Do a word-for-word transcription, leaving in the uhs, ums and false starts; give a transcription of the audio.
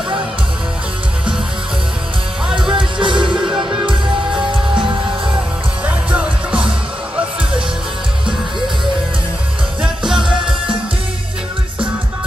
Iration is in the building! Dan Kelly, come on. Let's do this. Dan Kelly.